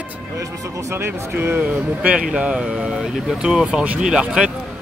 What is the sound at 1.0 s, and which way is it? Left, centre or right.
Speech, right.